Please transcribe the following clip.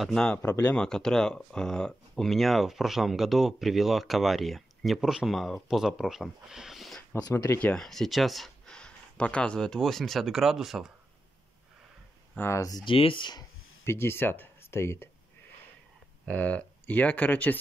Одна проблема, которая у меня в прошлом году привела к аварии. Не в прошлом, а в позапрошлом. Вот смотрите, сейчас показывает 80 градусов, а здесь 50 стоит. Я, короче,